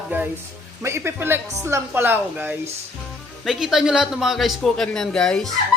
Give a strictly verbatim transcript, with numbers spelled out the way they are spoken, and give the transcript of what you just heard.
Guys, may ipiplex lang pala ako, guys. Nakikita nyo lahat ng mga rice cooker niyan, guys.